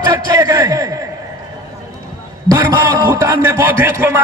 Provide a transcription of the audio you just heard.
किए गए। बर्मा और भूटान में बौद्धिस्ट को।